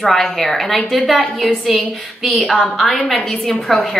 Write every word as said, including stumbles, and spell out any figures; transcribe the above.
Dry hair, and I did that using the um, Ion Magnesium Pro Hair.